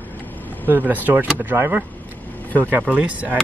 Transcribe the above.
A little bit of storage for the driver. Fuel cap release, and